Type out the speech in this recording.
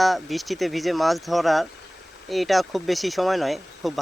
বৃষ্টিতে ভিজে মাছ ধরার এটা খুব বেশি সময় নয়, খুব।